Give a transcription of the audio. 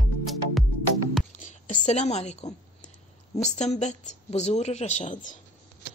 السلام عليكم. مستنبت بذور الرشاد.